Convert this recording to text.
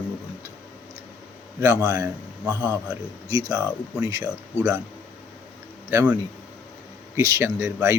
ধর্মগ্রন্থ, রামায়ণ, মহাভারত, গীতা, উপনিষদ, পুরাণ। তেমনি খ্রিস্টানদের বাইবেল।